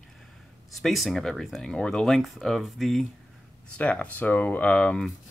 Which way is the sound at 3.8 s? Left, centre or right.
Centre.